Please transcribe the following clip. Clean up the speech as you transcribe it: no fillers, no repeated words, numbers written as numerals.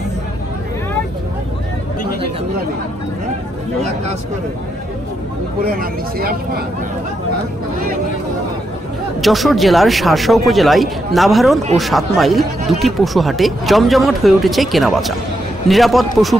যশোর জেলার শার্শা উপজেলায় নাভারণ ও 7 মাইল দুটি পশুহাটে জমজমাট হয়ে উঠেছে কেনাবেচা। নিরাপদ পশু।